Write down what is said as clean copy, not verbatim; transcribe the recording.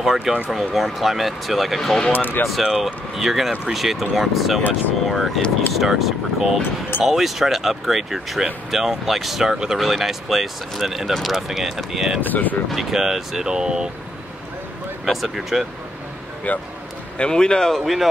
Hard going from a warm climate to like a cold one. Yep. So you're gonna appreciate the warmth so much more if you start super cold. Always try to upgrade your trip. Don't like start with a really nice place and then end up roughing it at the end. So true. Because it'll mess up your trip. Yep. And we know.